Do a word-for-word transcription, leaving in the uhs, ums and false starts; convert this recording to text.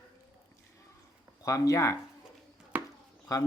ความยาก ความ